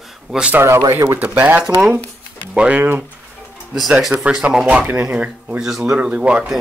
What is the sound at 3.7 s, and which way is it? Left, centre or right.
Speech, centre.